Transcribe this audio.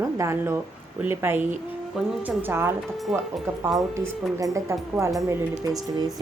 దానిలో ఉల్లిపాయ కొంచెం చాలా తక్కువ, ఒక పావు టీ స్పూన్ కంటే తక్కువ అల్లం వెల్లుల్లి పేస్ట్ వేసి.